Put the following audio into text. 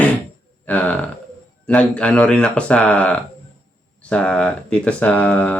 Nag-ano rin ako sa dito sa